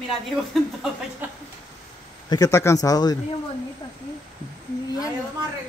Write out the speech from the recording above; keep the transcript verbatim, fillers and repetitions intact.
Mira, Diego sentado allá. Es que está cansado, dile. Bien bonito aquí. Ay, vamos a arreglar.